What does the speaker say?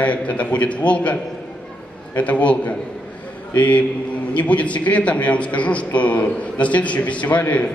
Это будет «Волга». Это «Волга». И не будет секретом, я вам скажу, что на следующем фестивале